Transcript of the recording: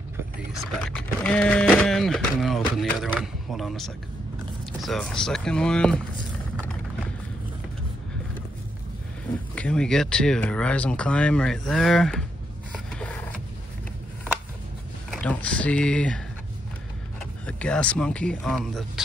Put these back in, and I'll open the other one. Hold on a sec. So, second one. Can we get to rise and climb right there? Don't see a gas monkey on the